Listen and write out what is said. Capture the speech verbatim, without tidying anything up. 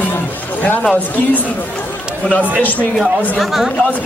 Die Herren aus Gießen und aus Eschwege aus ihrem Boot aus.